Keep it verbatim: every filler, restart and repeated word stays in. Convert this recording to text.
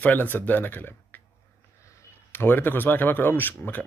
فعلا صدقنا كلامك. هو يا ريتنا كنا سمعنا كلامك الأول، مش ما كان-